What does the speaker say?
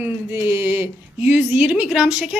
Şimdi 120 gram şeker.